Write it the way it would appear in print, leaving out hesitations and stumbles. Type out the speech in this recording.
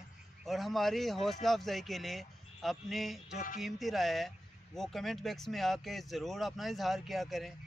और हमारी हौसला अफजाई के लिए अपनी जो कीमती राय है वो कमेंट बॉक्स में आके ज़रूर अपना इजहार किया करें।